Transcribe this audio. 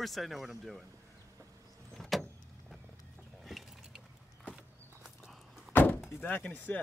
Course I know what I'm doing. Be back in a sec.